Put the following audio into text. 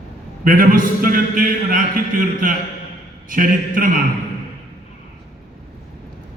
വേദപുസ്തകത്തെ അതാക്കി തീർത്ത ചരിത്രമാണ്.